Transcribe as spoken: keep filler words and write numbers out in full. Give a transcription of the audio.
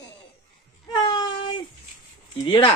Hi. ഇരിയടാ.